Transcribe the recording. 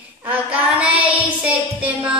Aga näis, et tema.